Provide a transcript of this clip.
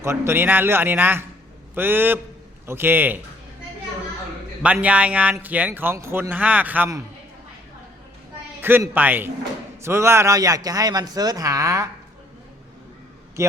กดตัวนี้นะเลือกอันนี้นะปึ๊บโอเค บรรยายงานเขียนของคุณ 5 คำขึ้นไป สมมติว่าเราอยากจะให้มัน search หา เกี่ยว